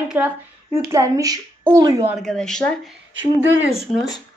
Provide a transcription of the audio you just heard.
Minecraft yüklenmiş oluyor arkadaşlar. Şimdi görüyorsunuz.